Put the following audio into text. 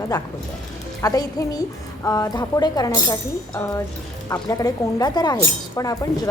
दाखवतो आहे. आता इथे मी धापोडे करण्यासाठी आपल्याकडे कोंडा तर आहेच, पण आपण.